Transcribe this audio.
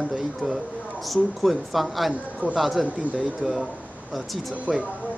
的一个纾困方案扩大认定的一个记者会。